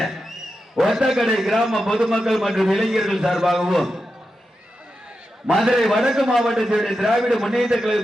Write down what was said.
ஒத்தக்கடை கிராம பொதுமக்கள் மற்றும் இளைஞர்கள் சார்பாகவும் மதுரை வடக்கு மாவட்டத்தினுடைய திராவிட முன்னேற்ற கழக.